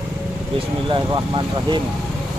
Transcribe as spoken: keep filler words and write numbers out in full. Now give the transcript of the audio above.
Bismillahirrahmanirrahim.